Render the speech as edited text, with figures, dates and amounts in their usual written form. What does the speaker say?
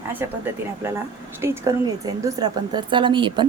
अशा पद्धतीने आपल्याला स्टिच करून घ्यायचं आहे आणि दुसरा पण. तर चला, मी हे पण.